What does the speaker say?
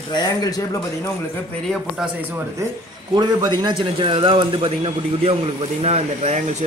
Triangle ஷேப்பில் பார்த்தீங்கன்னா உங்களுக்கு பெரிய புட்டா சைஸும் வருது. கூடவே பார்த்தீங்கன்னா சின்ன சின்னதாக வந்து பார்த்தீங்கன்னா குட்டி குட்டியாக உங்களுக்கு பார்த்தீங்கன்னா இந்த ட்ரையாங்கிள்.